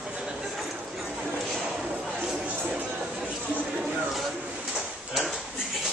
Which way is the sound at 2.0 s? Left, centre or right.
Centre.